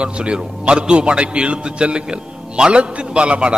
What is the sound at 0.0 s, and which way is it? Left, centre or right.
A man's voice, right.